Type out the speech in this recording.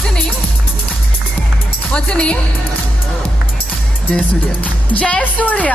Your name? What's your name? Jayasurya. Jayasurya.